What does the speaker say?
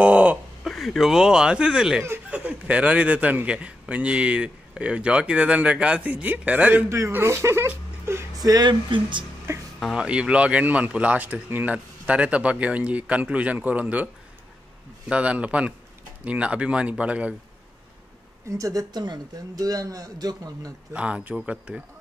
ಯವ್ವೋ ಆಸೆದಲ್ಲೇ Ferrari ತನ್ಗೆ ಒಂಜಿ ಜಾಕಿ ತಂದ್ರೆ ಕಾಸಿಜ್ಜಿ Ferrari. Same pinch. ಈ ವ್ಲಾಗ್ ಎಂಡ್ ಮನ್ಪು ಲಾಸ್ಟ್ ನಿನ್ನ ತರೆತ ಬಗ್ಗೆ ಒಂಜಿ ಕನ್ಕ್ಲೂಷನ್ ಕೊರೊಂದು ದಾದನ್ಲ ಪನ್ ನಿನ್ನ ಅಭಿಮಾನಿ ಬಳಗ. ಇಂಚ ದೆತ್ತುಂಡು ಎಂದು ಯಾನ್ ಜೋಕ್ ಮಲ್ಪುನತ್ತು. ಹಾ, ಜೋಕತ್ತು.